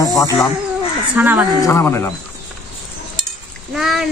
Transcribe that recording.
বাটলাম, ছানা বানালাম।